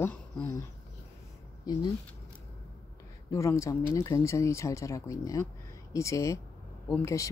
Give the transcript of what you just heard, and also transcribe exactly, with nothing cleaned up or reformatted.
어. 얘는 노랑장미는 굉장히 잘 자라고 있네요. 이제 옮겨.